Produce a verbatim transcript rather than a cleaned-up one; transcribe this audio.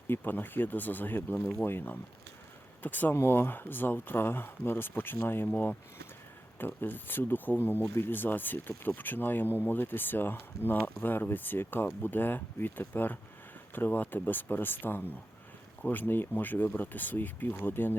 І панахида за загиблими воїнами. Так само завтра ми розпочинаємо цю духовну мобілізацію, тобто починаємо молитися на Вервиці, яка буде відтепер тривати безперестанно. Кожний може вибрати своїх півгодини.